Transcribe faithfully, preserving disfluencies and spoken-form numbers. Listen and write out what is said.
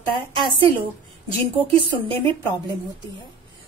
है ऐसे लोग जिनको कि सुनने में प्रॉब्लम होती है।